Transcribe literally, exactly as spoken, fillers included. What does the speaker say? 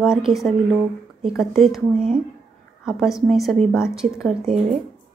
परिवार के सभी लोग एकत्रित हुए हैं, आपस में सभी बातचीत करते हुए।